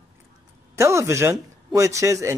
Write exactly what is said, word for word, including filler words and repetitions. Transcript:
Television, which is in.